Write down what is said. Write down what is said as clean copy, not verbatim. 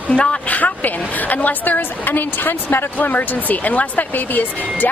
Not happen unless there is an intense medical emergency, unless that baby is